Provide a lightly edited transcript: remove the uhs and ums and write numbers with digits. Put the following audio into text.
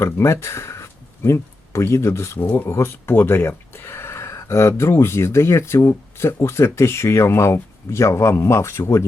Предмет, він поїде до свого господаря. Друзі, здається, це усе те, що я вам мав сьогодні.